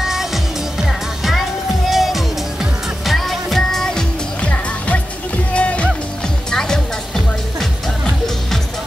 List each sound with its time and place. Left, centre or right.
0.0 s music: centre
1.9 s music: centre
4.4 s music: left
6.5 s music: centre